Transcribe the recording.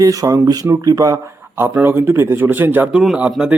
স্বয়ং বিষ্ণুর কৃপা আপনারাও কিন্তু পেতে চলেছেন, যার দরুন আপনাদের।